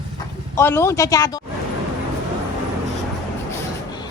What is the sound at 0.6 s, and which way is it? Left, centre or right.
Speech, centre.